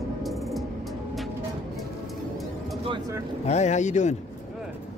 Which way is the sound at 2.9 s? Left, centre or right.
Centre.